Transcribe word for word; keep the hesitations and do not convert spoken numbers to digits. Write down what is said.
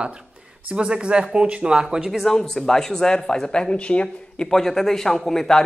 Se você quiser continuar com a divisão, você baixa o zero, faz a perguntinha e pode até deixar um comentário.